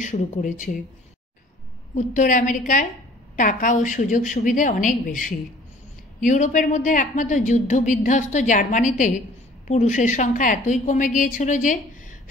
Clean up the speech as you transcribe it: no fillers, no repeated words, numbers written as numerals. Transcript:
শুরু করেছে। উত্তর আমেরিকায় টাকা ও সুযোগ সুবিধে অনেক বেশি। ইউরোপের মধ্যে একমাত্র যুদ্ধ বিধ্বস্ত জার্মানিতে পুরুষের সংখ্যা এতই কমে গিয়েছিল যে